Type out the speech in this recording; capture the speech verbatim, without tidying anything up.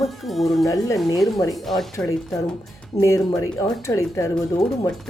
நமக்கு ஒரு நல்ல நேர்மறை ஆற்றலை தரும். நேர்மறை ஆற்றலை தருவதோடு மட்டும்.